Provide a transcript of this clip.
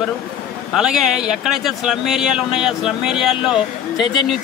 అలాగే ఎక్కడైతే స్లమ్ ఏరియాలు ఉన్నాయో స్లమ్ ఏరియాల్లో చైతన్యం.